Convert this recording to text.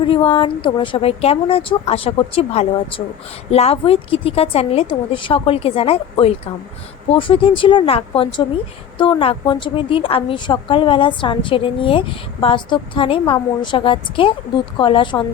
Everyone, তোমরা সবাই কেমন আছো? আশা করছি ভালো আছো। লাভ উইথ কৃতিকা চ্যানেলে তোমাদের সকলকে জানাই welcome. পরশু দিন ছিল নাগপঞ্চমী। তো নাগপঞ্চমীর দিন আমি সকালবেলা স্নান সেরে নিয়ে বাস্তব থানে মা মনসা গাছকে দুধ কলা।